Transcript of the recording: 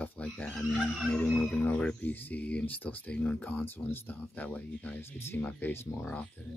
Stuff like that, and maybe moving over to PC and still staying on console and stuff. That way you guys could see my face more often.